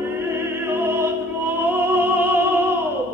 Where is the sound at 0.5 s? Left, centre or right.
Right.